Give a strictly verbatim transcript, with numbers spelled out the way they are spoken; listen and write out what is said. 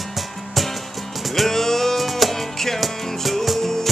Love comes over.